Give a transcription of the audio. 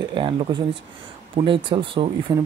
And location is Pune itself. So if